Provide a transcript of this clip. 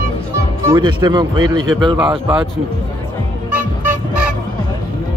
Gute Stimmung, friedliche Bilder aus Bautzen.